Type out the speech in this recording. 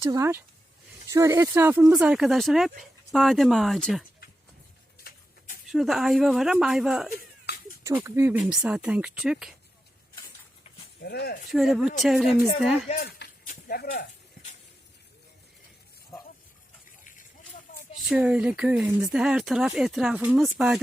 Var. Şöyle etrafımız arkadaşlar hep badem ağacı. Şurada ayva var ama ayva çok büyümemiş zaten, küçük. Şöyle bu çevremizde. Şöyle köyümüzde her taraf etrafımız badem.